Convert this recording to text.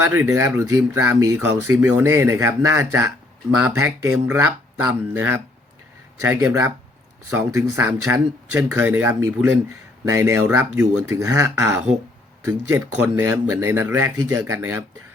มาดริดนะครับหรือทีมตราหมีของซิเมโอเน่นะครับน่าจะมาแพ็กเกมรับต่ำนะครับ ใช้เกมรับ 2-3 ชั้น เช่นเคยนะครับ มีผู้เล่นในแนวรับอยู่ถึง5 6ถึง7คนนะครับเหมือนในนัดแรกที่เจอกันนะครับ